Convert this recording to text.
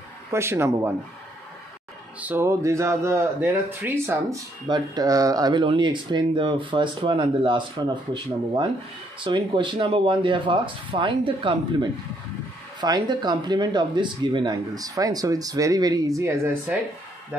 Question number 1. So there are three sums, but I will only explain the first one and the last one of question number 1. So in question number 1, they have asked, find the complement. Find the complement of this given angles. Fine. So it's very, very easy, as I said.